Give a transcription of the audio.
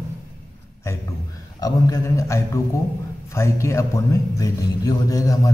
I2। अब हम क्या करेंगे, I2 को फाई के अपॉन में भेज देंगे, ये हो जाएगा हमारा।